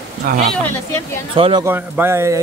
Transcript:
Ajá. Ellos se le sienten. Solo con, vaya.